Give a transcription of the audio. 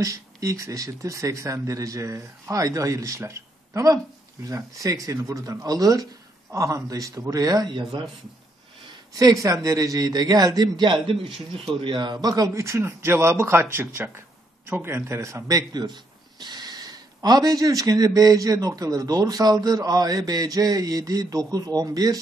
X eşittir 80 derece. Haydi hayırlı işler. Tamam. Güzel. 80'i buradan alır. Aha da işte buraya yazarsın. 80 dereceyi de geldim. Geldim 3. soruya. Bakalım 3'ün cevabı kaç çıkacak? Çok enteresan. Bekliyoruz. ABC üçgeninde BC noktaları doğrusaldır. AE, BC 7, 9, 11.